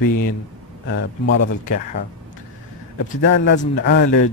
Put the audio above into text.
بمرض الكحة. ابتداء لازم نعالج.